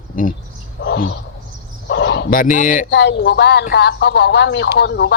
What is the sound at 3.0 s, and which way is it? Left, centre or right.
Speech, left.